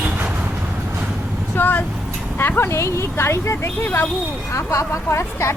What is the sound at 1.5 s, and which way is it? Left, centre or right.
Vehicle, left.